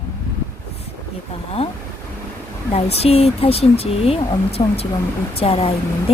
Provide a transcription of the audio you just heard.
얘가 날씨 탓인지 엄청 지금 웃자라 있는데.